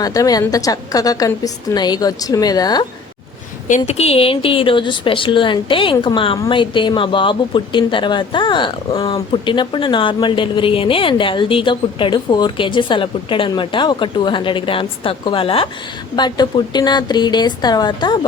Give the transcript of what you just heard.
మాత్రం ఎంత చక్కగా కనిపిస్తున్నాయి గచ్చుల మీద. ఇంతకీ ఏంటి ఈరోజు స్పెషల్ అంటే, ఇంకా మా అమ్మ అయితే మా బాబు పుట్టిన తర్వాత, పుట్టినప్పుడు నార్మల్ డెలివరీ అని అండ్ హెల్దీగా పుట్టాడు. 4 kgs అలా పుట్టాడు అనమాట. ఒక 200 గ్రామ్స్ తక్కువ అలా. బట్ పుట్టిన 3 డేస్ తర్వాత.